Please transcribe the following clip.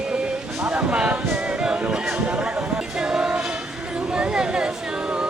కృమలశో.